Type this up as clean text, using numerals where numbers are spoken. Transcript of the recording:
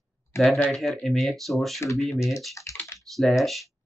Then right here image source should be image slash.